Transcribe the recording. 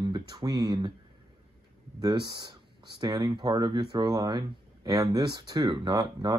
Between this standing part of your throwline and this too, not